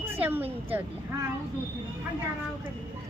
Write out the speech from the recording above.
शंभूनी चोरला. हा, उठू.